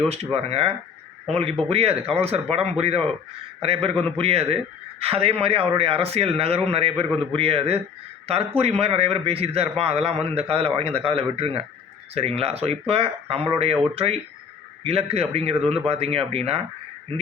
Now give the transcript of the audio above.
யோசிச்சு பாருங்கள். உங்களுக்கு இப்போ புரியாது. கமல் சார் படம் புரிகிற நிறைய பேருக்கு வந்து புரியாது. அதே மாதிரி அவருடைய அரசியல் நகரும் நிறைய பேருக்கு வந்து புரியாது. தற்கூரி மாதிரி நிறைய பேர் பேசிட்டு தான் இருப்பான். அதெல்லாம் வந்து இந்த காதில் வாங்கி இந்த காதில் விட்டுருங்க, சரிங்களா? ஸோ இப்போ நம்மளுடைய ஒற்றை இலக்கு அப்படிங்கிறது வந்து பார்த்தீங்க அப்படின்னா,